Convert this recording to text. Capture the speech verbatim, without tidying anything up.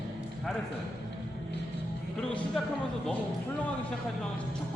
잘했어요. 그리고 시작하면서 너무 헐렁하게 시작하지 말고.